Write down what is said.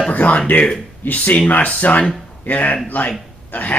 Leprechaun dude, you seen my son? He had, like, a